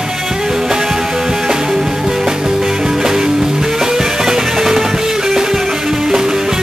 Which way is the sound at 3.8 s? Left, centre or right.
Centre.